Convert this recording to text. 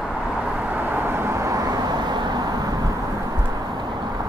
(no speech)